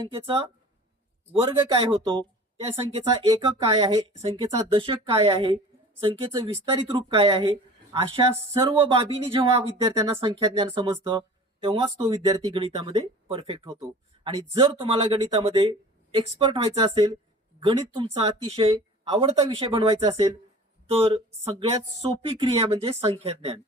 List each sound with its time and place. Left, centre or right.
0.0 s speech: right